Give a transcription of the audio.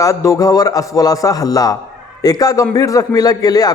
दोघावर अस्वलाचा हल्ला, एका गंभीर जखमीला केले.